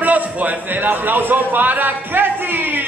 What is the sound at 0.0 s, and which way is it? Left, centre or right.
A man's voice, right.